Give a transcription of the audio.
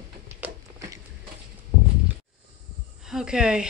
Okay,